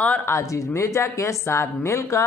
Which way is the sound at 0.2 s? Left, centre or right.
Left.